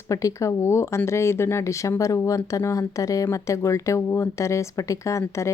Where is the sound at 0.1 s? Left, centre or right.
Left.